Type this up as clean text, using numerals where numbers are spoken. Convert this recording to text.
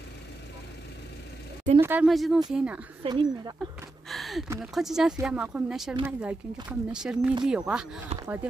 དེ་ནི་སྐར་མ་ཅི་དང་ཟེར་ན། ཟེར་ནི་མེད་ར། ཁོ་ཅི་ཅང་ཟེར་ཡ་མ། ཁོ་མི་ན་शर्माई दा, क्योंकि ཁོ་མི་ན་शर्मीली ཡོད་ག། འོ་དེ།